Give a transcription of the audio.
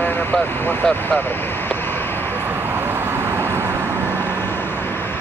Pass 1500.